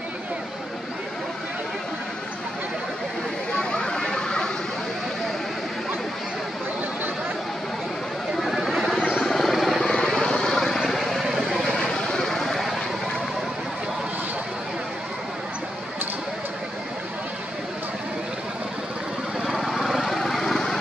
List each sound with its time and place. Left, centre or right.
3.5 s a sound: centre
8.4 s vehicle: centre
9.2 s helicopter: centre
9.8 s vehicle: centre
11.1 s vehicle: centre
11.6 s vehicle: centre
12.3 s vehicle: centre
19.4 s vehicle: centre